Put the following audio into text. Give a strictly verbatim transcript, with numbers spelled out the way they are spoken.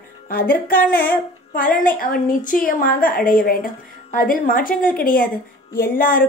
அதற்கான பலனை அவன் நிச்சயமாக அடைய வேண்டும். அதில் மாற்றங்கள் கிடையாது. எல்லாருக்கும்.